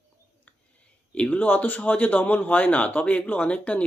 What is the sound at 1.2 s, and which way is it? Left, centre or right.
A man's voice, left.